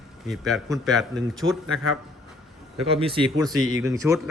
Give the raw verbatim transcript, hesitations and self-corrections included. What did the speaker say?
นี่แปดคูณแปด หนึ่งชุดนะครับ แล้วก็มีสี่คูณสี่อีก หนึ่ง ชุด